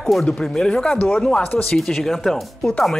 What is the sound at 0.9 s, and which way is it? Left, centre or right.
Speech, left.